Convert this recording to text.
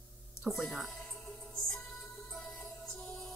Hopefully not.